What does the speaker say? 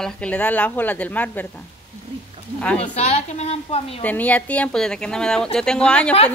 Las que le da las olas del mar, ¿verdad? Rica. Ay, sí. Cada que me jampó a mí. Tenía tiempo desde que no me daba. Yo tengo años que no.